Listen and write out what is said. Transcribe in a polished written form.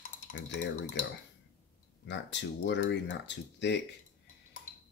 And there we go. Not too watery, not too thick.